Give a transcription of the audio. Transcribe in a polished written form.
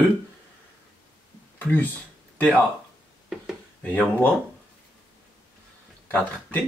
Plus TA هي moins 4T.